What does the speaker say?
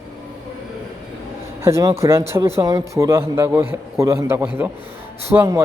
하지만 그러한 차별성을 고려한다고 해도 수학.